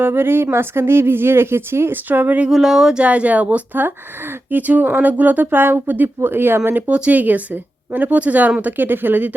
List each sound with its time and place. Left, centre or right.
0.0 s a woman's voice: right
2.0 s speech: right
2.5 s a sound: centre
3.0 s a woman's voice: right
6.9 s speech: right